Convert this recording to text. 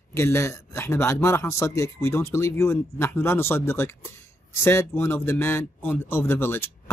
قال له إحنا بعد ما راح نصدقك، we don't believe you، نحن لا نصدقك. Said one of the men of the village.